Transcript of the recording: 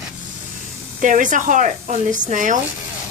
There is a heart on this nail.